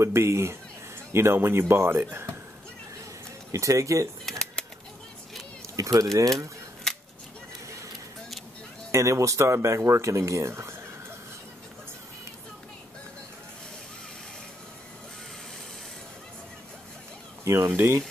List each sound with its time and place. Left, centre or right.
0.0 s speech: right
3.5 s speech: right
4.3 s typewriter: centre
5.8 s a sound: right
6.9 s scissors: centre
8.9 s speech: right
17.5 s speech: right